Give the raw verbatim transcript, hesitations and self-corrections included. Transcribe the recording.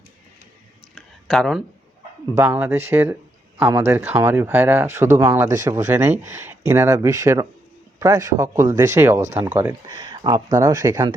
কারণ বাংলাদেশের আমাদের খামারি ভাইরা শুধু বাংলাদেশে বসে নেই, এনারা বিশ্বের প্রায় সকল দেশেই অবস্থান করেন। আপনারাও সেখান।